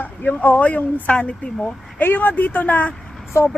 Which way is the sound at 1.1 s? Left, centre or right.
Left.